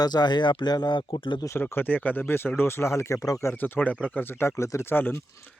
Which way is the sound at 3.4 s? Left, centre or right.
Left.